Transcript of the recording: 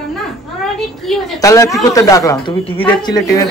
তাহলে আর কি করতে ডাকলাম? তুমি টিভি দেখছিলে, টেনে।